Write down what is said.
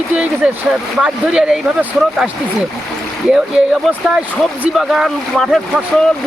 হয়ে গেছে, রাত ধরে আর এইভাবে স্রোত আসতেছে। এই অবস্থায় সবজি বাগান, মাঠের ফসল।